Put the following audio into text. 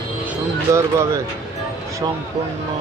সুন্দরভাবে সম্পূর্ণ।